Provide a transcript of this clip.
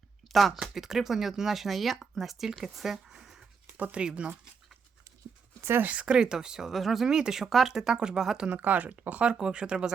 Так, підкріплення однозначно є, настільки це потрібно. Це ж скрито все. Ви ж розумієте, що карти також багато не кажуть. По Харкову, якщо треба.